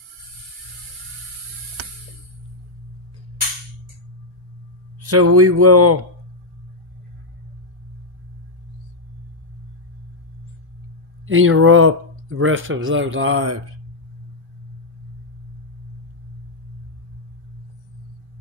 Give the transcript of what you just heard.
So we will interrupt the rest of their lives.